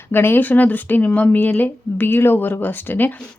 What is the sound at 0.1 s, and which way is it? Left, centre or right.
Speech, left.